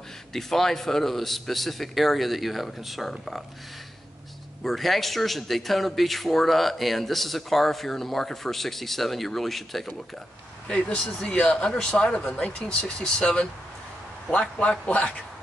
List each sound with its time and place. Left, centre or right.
0.3 s speech: centre
4.6 s speech: centre
10.7 s speech: centre
14.6 s speech: left